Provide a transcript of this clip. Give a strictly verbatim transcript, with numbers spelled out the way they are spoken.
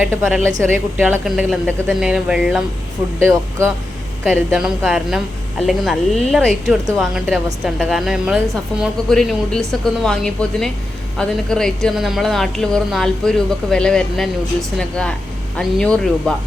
ആയിട്ട് പറയാനുള്ള, ചെറിയ കുട്ടികളൊക്കെ ഉണ്ടെങ്കിൽ എന്തൊക്കെ തന്നെയായാലും വെള്ളം, ഫുഡ് ഒക്കെ കരുതണം. കാരണം അല്ലെങ്കിൽ നല്ല റേറ്റ് കൊടുത്ത് വാങ്ങേണ്ട ഒരു അവസ്ഥ ഉണ്ട്. കാരണം നമ്മൾ സഫമോൾക്കൊക്കെ ഒരു നൂഡിൽസൊക്കെ ഒന്ന് വാങ്ങിയപ്പോത്തിന് അതിനൊക്കെ റേറ്റ് പറഞ്ഞാൽ നമ്മളെ നാട്ടിൽ വെറും നാൽപ്പത് രൂപക്ക് വില വരുന്ന നൂഡിൽസിനൊക്കെ അഞ്ഞൂറ് രൂപ.